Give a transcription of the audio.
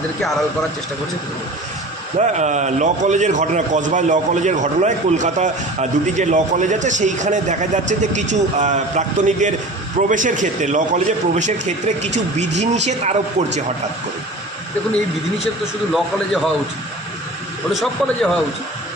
তাদেরকে আড়াল করার চেষ্টা করছে তৃণমূল। না, ল কলেজের ঘটনা, কসবা ল কলেজের ঘটনায় কলকাতা দুটি যে ল কলেজ আছে সেইখানে দেখা যাচ্ছে যে কিছু প্রাক্তনীদের প্রবেশের ক্ষেত্রে, ল কলেজে প্রবেশের ক্ষেত্রে কিছু বিধিনিষেধ আরোপ করছে হঠাৎ করে। দেখুন, এই বিধিনিষেধ তো শুধু ল কলেজে হওয়া উচিত, হলে সব কলেজে হওয়া উচিত।